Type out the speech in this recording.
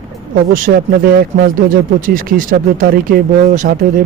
অবশ্যই আপনাদের 1 মার্চ 2025 খ্রিস্টাব্দ তারিখে বয়স 18।